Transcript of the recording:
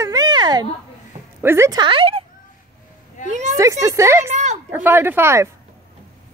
Man, was it tied? 6-6 or 5-5?